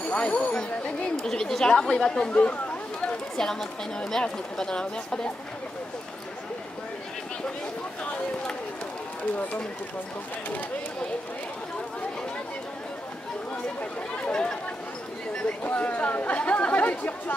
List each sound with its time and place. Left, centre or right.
0.0 s speech: left
1.2 s speech: centre
2.3 s speech: left
14.1 s speech: left
15.6 s speech: left